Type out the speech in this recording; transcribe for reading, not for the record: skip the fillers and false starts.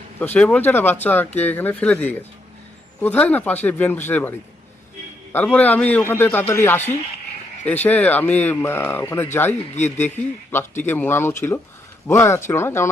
তো সে বলছে একটা বাচ্চাকে এখানে ফেলে দিয়ে গেছে। কোথায় না পাশে বিয়ান বিশ্বাসের বাড়িতে। তারপরে আমি ওখান থেকে তাড়াতাড়ি আসি, এসে আমি ওখানে যাই, গিয়ে দেখি প্লাস্টিকে মোড়ানো ছিল, বোঝা যাচ্ছিল না, কেননা।